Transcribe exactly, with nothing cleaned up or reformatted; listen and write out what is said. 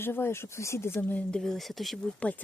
Переживаю, щоб сусіди за мною не дивилися, то ще будуть пальцем.